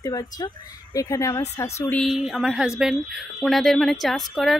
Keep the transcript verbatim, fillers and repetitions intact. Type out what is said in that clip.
দেখতে পাচ্ছ এখানে আমার শাশুড়ি, আমার হাজব্যান্ড, ওনাদের মানে চাষ করার।